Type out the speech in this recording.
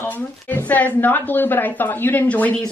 It says, not blue, but I thought you'd enjoy these.